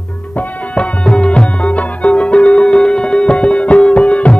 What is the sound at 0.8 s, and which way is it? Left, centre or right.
Music, left.